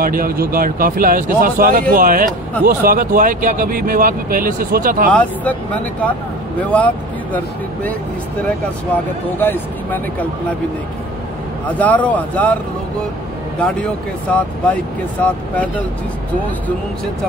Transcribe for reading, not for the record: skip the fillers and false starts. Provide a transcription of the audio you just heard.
गाड़ियाँ जो काफिला है उसके साथ स्वागत हुआ है, वो स्वागत हुआ है, क्या कभी मेवात में पहले से सोचा था? आज तक मैंने कहा ना, मेवात की धरती पे इस तरह का स्वागत होगा इसकी मैंने कल्पना भी नहीं की। हजारों हजार लोगों गाड़ियों के साथ, बाइक के साथ, पैदल जिस जोश जुनून से चल।